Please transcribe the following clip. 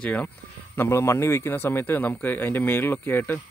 ചെയ്യണം. നമ്മൾ മണ്ണി വയ്ക്കുന്ന സമയത്ത് നമുക്ക് അതിന്റെ മേളിലൊക്കെ ആയിട്ട്